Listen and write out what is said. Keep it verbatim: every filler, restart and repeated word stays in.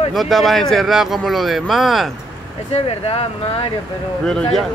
No estabas encerrado como los demás. Eso es verdad, Mario, pero... Pero ya.